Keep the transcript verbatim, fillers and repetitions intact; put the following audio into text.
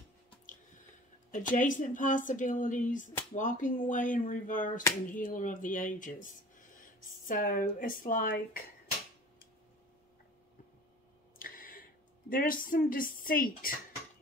Adjacent possibilities, walking away in reverse, and healer of the ages. So it's like there's some deceit.